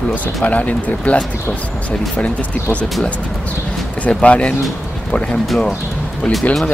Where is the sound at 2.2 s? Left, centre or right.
Left.